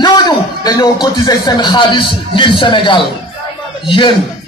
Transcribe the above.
Ñooñu dañoo cotiser seen xaalis ngir Sénégal. Yéen.